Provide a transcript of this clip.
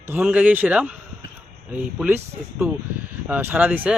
তখন গিয়ে সেরা এই পুলিশ একটু সাড়া দিছে।